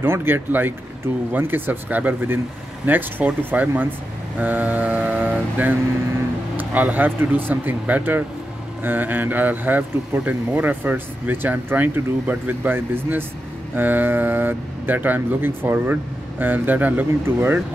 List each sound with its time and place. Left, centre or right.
0.0 s speech: right